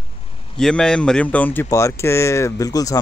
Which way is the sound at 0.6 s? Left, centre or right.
Centre.